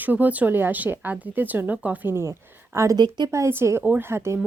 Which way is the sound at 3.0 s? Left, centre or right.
Right.